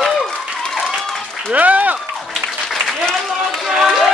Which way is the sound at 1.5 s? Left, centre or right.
Right.